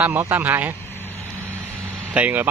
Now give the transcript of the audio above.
81 82 ha. Tùy người.